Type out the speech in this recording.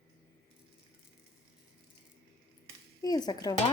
І закриваємо.